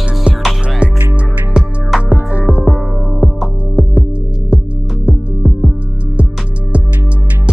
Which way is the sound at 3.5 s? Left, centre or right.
Right.